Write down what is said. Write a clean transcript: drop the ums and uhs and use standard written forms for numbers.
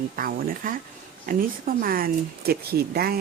เต๋านะคะ อันนี้สักประมาณ 7 ขีดได้